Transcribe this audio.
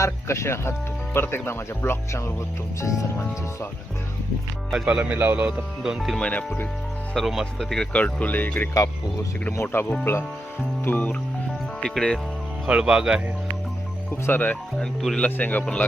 कसे आहात तुम्ही? परत एकदा माझ्या ब्लॉग चॅनलवर तुमचे सर्वांचे स्वागत. भाजीपाला मी लावला होता 2-3 महिन्यापूर्वी. सर्व मस्त. तिकडे करटुले, इकडे कापूस, इकडे मोठा भोपळा, तूर, तिकडे फळबाग आहे, खूप सारं आहे. आणि तुरीला शेंगा पण.